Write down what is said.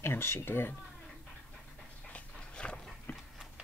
And she did.